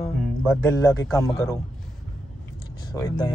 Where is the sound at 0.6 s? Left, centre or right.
Centre.